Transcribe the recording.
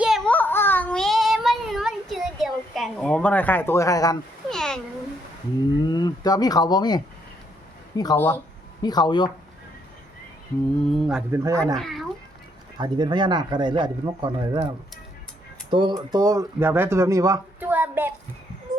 แยกบ่ออกแม่มันชื่อเดียวกัน อ๋อ มันคล้ายๆ ตัวคล้ายๆ กัน แม่น แต่ว่ามีเขาบ่ มีเขาบ่ มีเขาอยู่ อาจจะเป็นพญานาค หนาว อาจจะเป็นพญานาคก็ได้ หรืออาจจะเป็นมังกรก็ได้เด้อ ตัวแบบใด ตัวแบบนี้บ่ ตัวแบบ